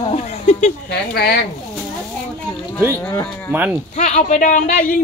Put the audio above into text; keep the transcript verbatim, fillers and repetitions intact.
แข็งแรง เฮ้ยมัน ถ้าเอาไปดองได้ยิ่ง